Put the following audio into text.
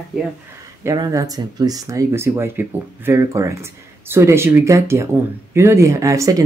Yeah, around that place. Now you go see white people. Very correct. So they should regard their own. You know, I've said in